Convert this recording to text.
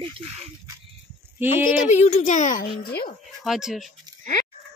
ए। तपाईँ YouTube channel हाल्नुहुन्छ यो? हजुर।